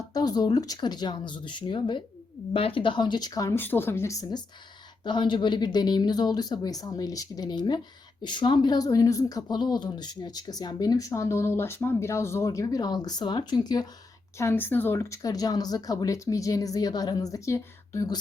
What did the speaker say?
Hatta zorluk çıkaracağınızı düşünüyor ve belki daha önce çıkarmış da olabilirsiniz. Daha önce böyle bir deneyiminiz olduysa bu insanla ilişki deneyimi, şu an biraz önünüzün kapalı olduğunu düşünüyor açıkçası. Yani benim şu anda ona ulaşmam biraz zor gibi bir algısı var. Çünkü kendisine zorluk çıkaracağınızı, kabul etmeyeceğinizi ya da aranızdaki duygusal